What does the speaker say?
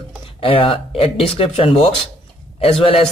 at description box, as well as